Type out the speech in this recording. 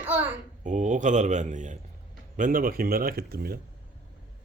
10. Oo, o kadar beğendin yani. Ben de bakayım, merak ettim ya.